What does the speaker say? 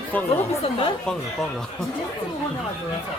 너무 비싼데? 放了放了。